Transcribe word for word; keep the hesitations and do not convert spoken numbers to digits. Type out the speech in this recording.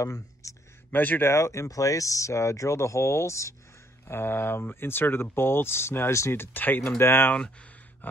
Um, measured out in place, uh, drilled the holes, um, inserted the bolts. Now I just need to tighten them down.